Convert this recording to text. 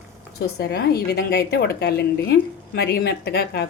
చూసారా, ఈ విధంగా అయితే ఉడకాలండి, మరీ మెత్తగా కాకుండా.